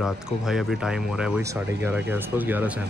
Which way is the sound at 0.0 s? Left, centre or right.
Centre.